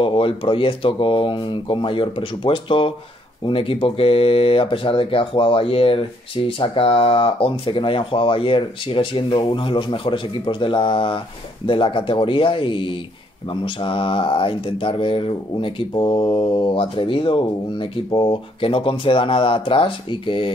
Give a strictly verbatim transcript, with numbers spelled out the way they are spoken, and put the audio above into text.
O el proyecto con, con mayor presupuesto, un equipo que, a pesar de que ha jugado ayer, si saca once que no hayan jugado ayer, sigue siendo uno de los mejores equipos de la, de la categoría y vamos a, a intentar ver un equipo atrevido, un equipo que no conceda nada atrás y que.